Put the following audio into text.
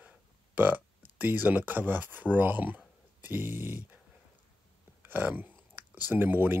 But these on the cover from the Sunday Morning.